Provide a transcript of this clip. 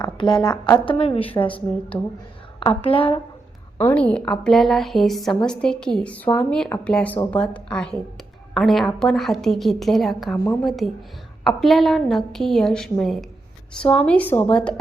आपल्याला आत्मविश्वास मिळतो आणि आपल्याला हे समजते की स्वामी आपल्यासोबत आहेत आणि आपण हाती घेतलेल्या कामामध्ये आपल्याला नक्की यश मिळेल. स्वामी सोबत.